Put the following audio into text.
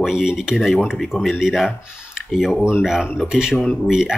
When you indicate that you want to become a leader in your own location, we